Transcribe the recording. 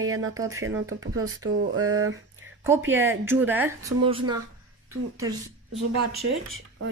Je na torfie, no to po prostu kopię dziurę, co można tu też zobaczyć.